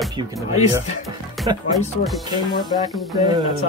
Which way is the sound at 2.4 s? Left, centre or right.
Centre.